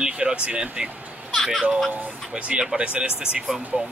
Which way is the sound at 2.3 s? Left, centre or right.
Right.